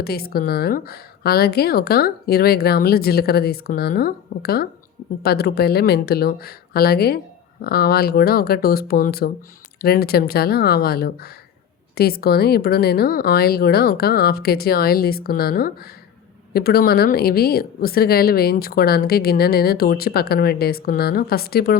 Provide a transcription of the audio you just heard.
తీసుకున్నాను. అలాగే ఒక 20 గ్రాములు జీలకర్ర తీసుకున్నాను. ఒక 10 రూపాయల మెంతులు, అలాగే ఆవాలు కూడా ఒక 2 స్పూన్స్, 2 చెంచాల ఆవాలు తీసుకొని ఇప్పుడు నేను ఆయిల్ కూడా ఒక half KG oil తీసుకున్నాను. ఇప్పుడు మనం ఇవి ఉసిరికాయలు వేయించుకోవడానికి గిన్నె నేను తూడ్చి పక్కన పెట్టేసుకున్నాను. ఫస్ట్ ఇప్పుడు.